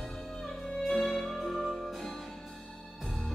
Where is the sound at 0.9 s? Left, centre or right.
Centre.